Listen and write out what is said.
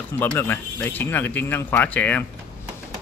Không bấm được này. Đấy chính là cái tính năng khóa trẻ em.